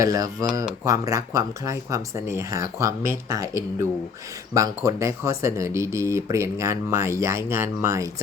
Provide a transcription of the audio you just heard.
Lover ความรักความใคร่ความเสน่หาความเมตตาเอ็นดู บางคนได้ข้อเสนอดีๆ เปลี่ยนงานใหม่ย้ายงานใหม่